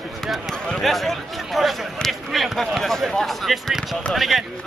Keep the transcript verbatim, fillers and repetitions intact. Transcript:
Yes, yes, Rich. And again.